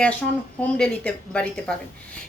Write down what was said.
Cash on home ডেলিভারিতে পাবেন।